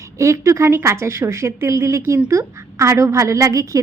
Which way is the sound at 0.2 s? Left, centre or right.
Right.